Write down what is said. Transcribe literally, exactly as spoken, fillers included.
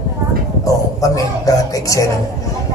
Oo, kami, dati eksena.